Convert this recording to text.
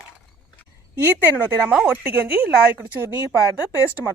ಈತೆ ನೋಡತ್ತೆ ನಮ್ಮ ಒಟ್ಟಿಗೆ ಒಂಜಿ ಲಾಯ್ಕ್ ಚೂರು ನೀರು ಪಾಡ್ದು ಪೇಸ್ಟ್.